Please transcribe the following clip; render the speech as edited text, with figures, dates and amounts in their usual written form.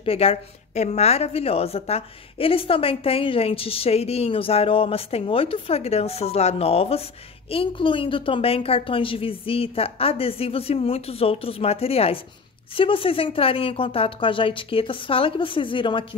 Pegar é maravilhosa, tá? Eles também têm, gente, cheirinhos, aromas, tem 8 fragrâncias lá novas, incluindo também cartões de visita, adesivos e muitos outros materiais. Se vocês entrarem em contato com a Já Etiquetas, fala que vocês viram aqui.